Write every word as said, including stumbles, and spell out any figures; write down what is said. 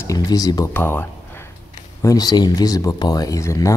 Invisible power. When you say invisible power is a.